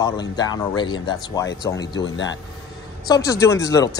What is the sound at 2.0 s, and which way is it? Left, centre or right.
Speech, left.